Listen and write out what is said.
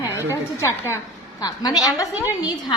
হ্যাঁ, এটা হচ্ছে চারটা কাপ, মানে অ্যাম্বাসেডর নিজ।